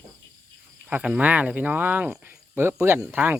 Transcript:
พากันมาเลยพี่น้อง เปื้อนทาง